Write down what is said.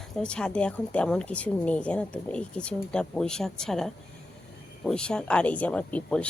তবে ছাদে এখন তেমন কিছু নেই জানো তো, এই কিছুটা পুঁইশাক ছাড়া, পুঁইশাক আর এই যে আমার পিপল।